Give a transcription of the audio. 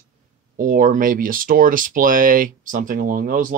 or maybe a store display, something along those